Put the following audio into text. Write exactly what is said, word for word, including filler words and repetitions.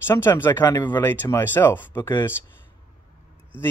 Sometimes I can't even relate to myself because